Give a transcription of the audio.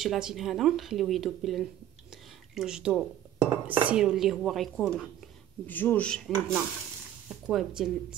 الجيلاتين هذا نخليوه يذوب بلا نوجدو ال sirop اللي هو غيكون بجوج. عندنا اكواب ديال.